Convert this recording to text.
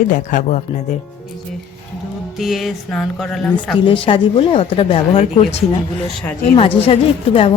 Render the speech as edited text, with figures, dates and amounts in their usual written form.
দেখাবো আপনাদের। এই যে দুধ দিয়ে স্নান করালাম। স্টিলের সাজি বলে অতটা ব্যবহার করছি না, ওই মাঝে সাঝে একটু ব্যবহার।